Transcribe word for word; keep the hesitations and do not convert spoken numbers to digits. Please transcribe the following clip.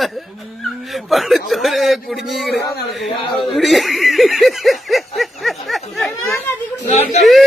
പടച്ചോനെ, കുടുങ്ങിക്കണ്, കുടുങ്ങി.